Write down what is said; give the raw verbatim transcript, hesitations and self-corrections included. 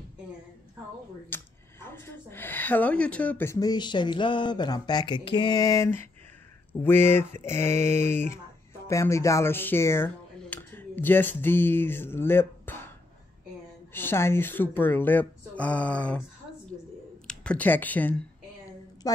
And how old were you? I was still saying. Hello YouTube, it's me, Shady Love, and I'm back again with a Family Dollar share. Just these lip, shiny super lip uh, protection.